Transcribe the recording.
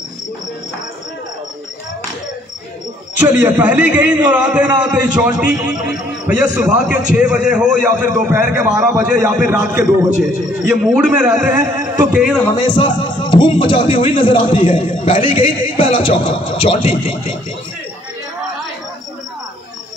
चलिए पहली गेंद और आते ना आते जॉन्टी। भैया सुबह के 6 बजे हो या फिर दोपहर के 12 बजे या फिर रात के 2 बजे, ये मूड में रहते हैं तो गेंद हमेशा धूम मचाती हुई नजर आती है। पहली गेंद पहला चौका जॉन्टी।